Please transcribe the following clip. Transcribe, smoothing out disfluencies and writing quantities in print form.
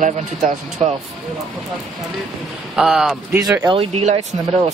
11, 2012. These are LED lights in the middle of